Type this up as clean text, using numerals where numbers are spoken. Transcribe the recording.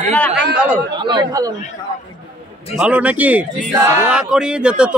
ভালো নাকি? দোয়া করি যাতে।